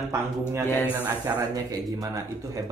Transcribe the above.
Panggungnya, keinginan acaranya kayak gimana, itu hebat.